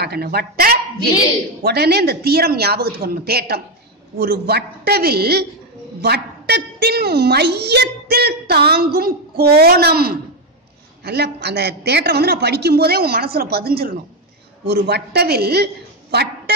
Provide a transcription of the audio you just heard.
வட்ட வில். உடனே இந்த தீரம் ஞாபகத்துக்கு வரணும். தேற்றம். ஒரு வட்டவில் வட்டத்தின் மையத்தில் தாங்கும் கோணம். நல்ல அந்த தேற்றம் வந்து நான் படிக்கும் போதே உன் மனசுல பதிஞ்சிடணும். ஒரு வட்டவில் வட்ட